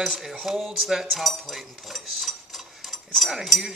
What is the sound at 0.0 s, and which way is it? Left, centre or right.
Speech, centre.